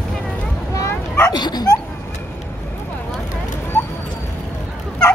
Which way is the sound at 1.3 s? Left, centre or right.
Left.